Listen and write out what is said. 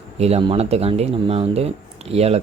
இதில் மணத்துக்காண்டி நம்ம வந்து ஏலக்காய்.